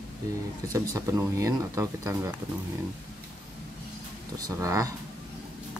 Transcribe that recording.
Kita bisa penuhin atau kita nggak penuhin, terserah.